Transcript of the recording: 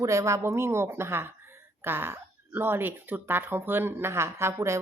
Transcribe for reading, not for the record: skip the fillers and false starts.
ผู้ใดว่าบ่มีงบนะคะ ก็รอเลขชุดตัดของเพิ่นนะคะ ถ้าผู้ใด